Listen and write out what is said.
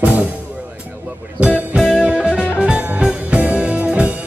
People were like, I love what he's doing.